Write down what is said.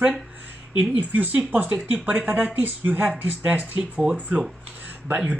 In effusive constrictive pericarditis, you have this diastolic forward flow, but you